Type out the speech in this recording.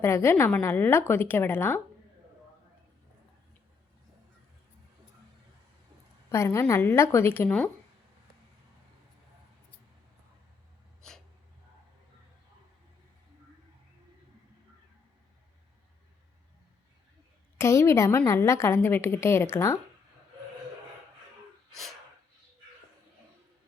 பிறகு நம்ம நல்லா கொதிக்க விடலாம். பாருங்கள், நல்லா கொதிக்கணும். கைவிடாமல் நல்லா கலந்து விட்டுக்கிட்டே இருக்கலாம்.